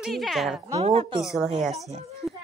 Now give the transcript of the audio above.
জায়গা খুব পিছল হয়ে আছে।